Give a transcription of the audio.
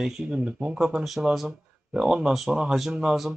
2 günlük mum kapanışı lazım ve ondan sonra hacim lazım.